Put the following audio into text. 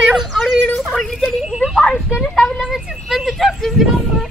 അവിടെ വീണു. പുറകിൽ ചെടി. ഇത് പഴുക്കലുണ്ടാവില്ല. വെച്ച്.